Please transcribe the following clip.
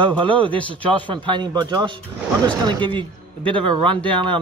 Hello, this is Josh from Painting by Josh. I'm just going to give you a bit of a rundown. Our